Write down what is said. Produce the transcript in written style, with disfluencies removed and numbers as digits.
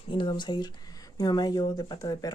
Y nos vamos a ir, mi mamá y yo, de pata de perro.